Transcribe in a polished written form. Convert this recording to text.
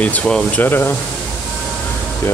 12 Jetta.